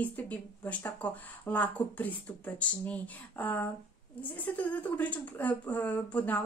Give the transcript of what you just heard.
Niste bi baš tako lako pristupačni. Sve to zato pričam pod.